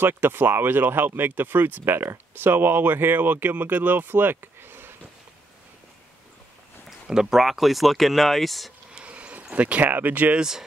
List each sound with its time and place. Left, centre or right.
0.0 s speech: right
6.9 s speech: centre
9.0 s a sound: right
9.8 s speech: right
10.3 s speech: centre